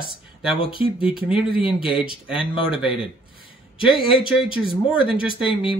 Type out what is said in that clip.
That will keep the community engaged and motivated. JHH is more than just a meme.